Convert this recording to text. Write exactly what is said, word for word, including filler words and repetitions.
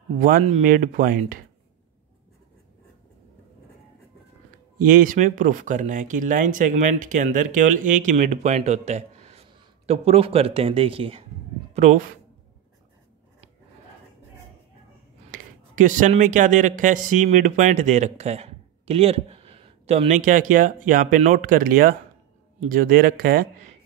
one mid point. ये इसमें proof करना है कि लाइन सेगमेंट के अंदर केवल एक ही मिड पॉइंट होता है। तो प्रूफ करते हैं। देखिए प्रूफ, क्वेश्चन में क्या दे रखा है, सी मिड पॉइंट दे रखा है। क्लियर। तो हमने क्या किया, यहाँ पे नोट कर लिया जो दे रखा है।